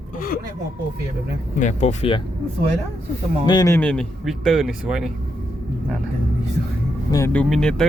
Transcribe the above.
โอ้โหเนี่ยหัวโปรเฟียแบบนี้ เนี่ยโปรเฟีย สวยแล้วสุดสมอง นี่นี่นี่นี่วิกเตอร์นี่สวยนี่ นั่น นี่สวย นี่ดูมิเนเตอ